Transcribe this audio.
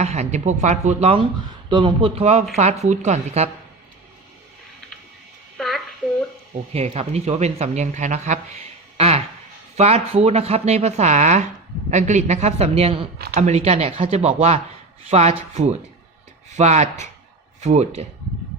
อาหารจำพวกฟาสต์ฟู้ดลองตัวลองพูดคำว่าฟาสต์ฟู้ดก่อนสิครับ ฟาสต์ฟู้ด โอเคครับ อันนี้ถือว่าเป็นสำเนียงไทยนะครับ อ่ะฟาสต์ฟู้ดนะครับในภาษาอังกฤษนะครับ สำเนียงอเมริกันเนี่ยเขาจะบอกว่า fast food fast food.